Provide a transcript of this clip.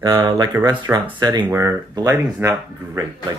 like a restaurant setting where the lighting's not great. Like